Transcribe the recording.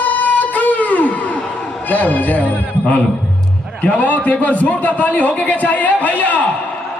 जय हो, जय हो। हेलो, क्या बात, एक बार जोरदार ताली होके के चाहिए भैया।